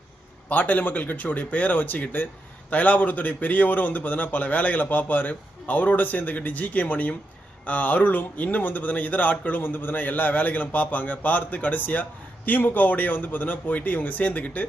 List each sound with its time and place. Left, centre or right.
0.4 s a man's voice: left